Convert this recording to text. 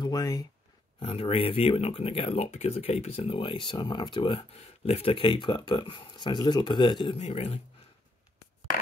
The way. And rear view, we're not going to get a lot because the cape is in the way, so I might have to lift the cape up, but sounds a little perverted of me, really.